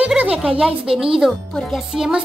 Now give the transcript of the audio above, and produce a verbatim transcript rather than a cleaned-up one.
Alegro de que hayáis venido, porque así hemos